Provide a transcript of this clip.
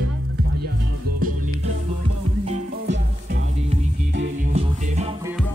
Fire a go burn, it a go burn. Oh gosh, all the wicked them, you know them a fi run.